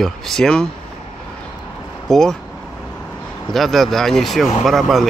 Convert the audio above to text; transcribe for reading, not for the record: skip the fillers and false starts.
Всем по... Да-да-да, они все в барабаны.